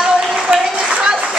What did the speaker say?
Wearing a costume.